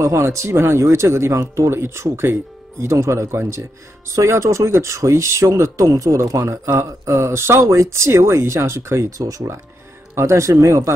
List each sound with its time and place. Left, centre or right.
0.0 s speech: right